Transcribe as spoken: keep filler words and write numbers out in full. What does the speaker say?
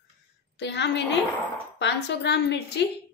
तो यहाँ मैंने पाँच सौ ग्राम मिर्ची।